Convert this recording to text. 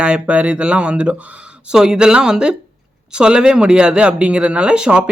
Diaper இதெல்லாம் வந்துடும். So இதெல்லாம் வந்து சொல்லவே முடியாது அப்படிங்கிறதுனால ஷாப்பிங்.